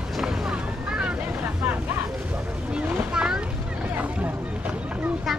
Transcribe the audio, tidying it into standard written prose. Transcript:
Bintang. Bintang.